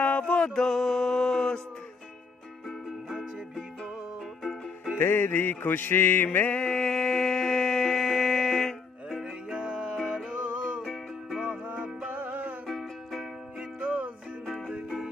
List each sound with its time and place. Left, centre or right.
0.2 s music: left
0.6 s music: centre
4.9 s music: left
6.5 s a sound: centre
9.2 s music: right
12.7 s music: centre
13.7 s music: right